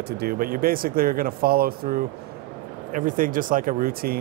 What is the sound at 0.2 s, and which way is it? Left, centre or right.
Speech, right.